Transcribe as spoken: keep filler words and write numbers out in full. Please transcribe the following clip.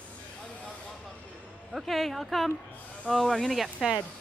Okay, I'll come. Oh, I'm gonna get fed.